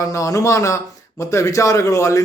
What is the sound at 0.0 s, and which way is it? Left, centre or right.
A man's voice, left.